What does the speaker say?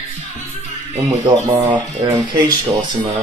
And we got my cage skirt in there.